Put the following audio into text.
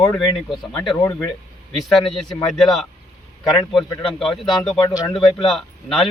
Road వేయడం కోసం అంటే రోడ్డు విస్తరణ చేసి మధ్యలో కరెంట్ పోల్స్ పెట్టడం కావచ్చు, దాంతోపాటు రెండు వైపులా 4.